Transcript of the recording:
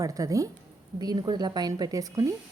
పడుతుంది. దీన్ని కూడా ఇలా పైన పెట్టేసుకుని.